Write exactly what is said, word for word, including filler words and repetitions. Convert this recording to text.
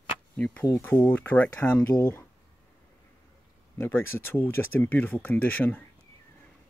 New pull cord, correct handle. No breaks at all, just in beautiful condition.